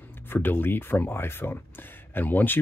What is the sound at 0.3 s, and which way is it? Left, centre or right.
Speech, left.